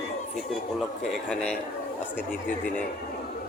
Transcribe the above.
ফিতর উপলক্ষে এখানে আজকে দ্বিতীয় দিনে।